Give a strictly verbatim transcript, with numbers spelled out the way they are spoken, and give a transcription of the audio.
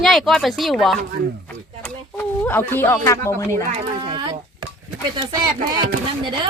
ใหญ่ก้อยไปซิ่วบ่ อู้เอาขี้ออกคักบ่มื้อนี้นะ เป็นตาแซ่บแท้กินน้ำเด้อ